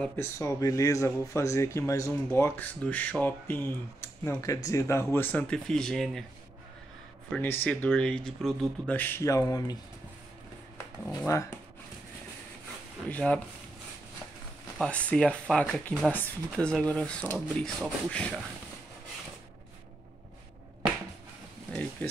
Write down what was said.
Fala pessoal, beleza? Vou fazer aqui mais um box do shopping, não, quer dizer, da rua Santa Efigênia, fornecedor aí de produto da Xiaomi. Vamos lá. Eu já passei a faca aqui nas fitas, agora é só abrir, só puxar. Aí.